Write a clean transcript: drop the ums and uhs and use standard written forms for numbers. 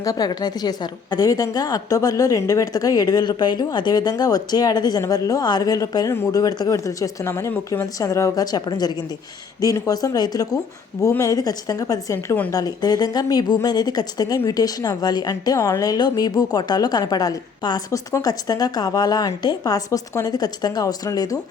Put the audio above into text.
ప్రకటన అయితే చేశారు. అదేవిధంగా అక్టోబర్లో రెండు విడతగా 7,000 రూపాయలు, అదేవిధంగా వచ్చే ఏడాది జనవరిలో 6,000 రూపాయలను మూడో విడతగా విడుదల చేస్తున్నామని ముఖ్యమంత్రి చంద్రబాబు గారు చెప్పడం జరిగింది. దీనికోసం రైతులకు భూమి అనేది ఖచ్చితంగా 10 సెంట్లు ఉండాలి. అదేవిధంగా మీ భూమి అనేది ఖచ్చితంగా మ్యూటేషన్ అవ్వాలి, అంటే ఆన్లైన్లో మీ భూ కోటాలో కనపడాలి. పాస్ పుస్తకం ఖచ్చితంగా కావాలా అంటే పాస్ పుస్తకం అనేది ఖచ్చితంగా అవసరం లేదు.